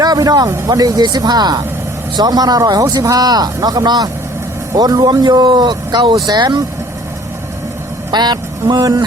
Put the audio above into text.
เด้อพี่น้อง วันที่ 25 2565 เนาะครับเนาะ โอนรวมอยู่ 985,000